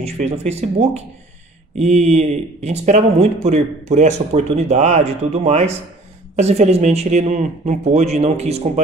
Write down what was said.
Gente fez no Facebook e a gente esperava muito por essa oportunidade e tudo mais, mas infelizmente ele não pôde, não quis